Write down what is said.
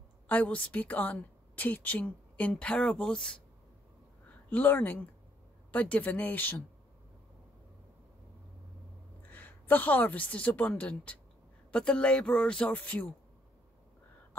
I will speak on teaching in parables, learning by divination. The harvest is abundant, but the laborers are few.